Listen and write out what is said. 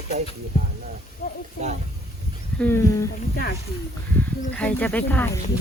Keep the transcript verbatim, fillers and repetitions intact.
ใจขี่ผ่านนะ ได้ อืม ผมไม่กล้าขี่ ใครจะไปกล้าขี่